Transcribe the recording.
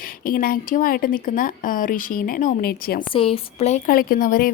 ഇനാക്റ്റീവായിട്ട് നിൽക്കുന്ന ഋഷീനെ നോമിനേറ്റ് ചെയ്യാം. Safe play കളിക്കുന്നവരെ.